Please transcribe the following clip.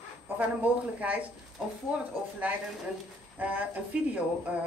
Of aan de mogelijkheid om voor het overlijden een video